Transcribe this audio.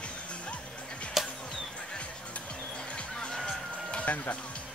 Rendben.